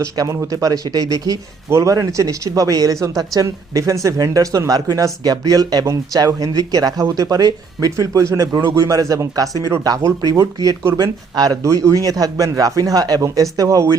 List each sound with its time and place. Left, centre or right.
0.0 s speech: right
11.6 s speech: right